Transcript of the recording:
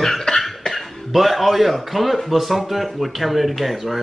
But oh yeah, coming but something with Caminator Games, right?